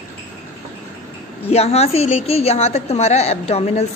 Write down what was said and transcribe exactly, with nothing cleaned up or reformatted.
यहाँ से लेके यहाँ तक तुम्हारा एब्डोमिनल।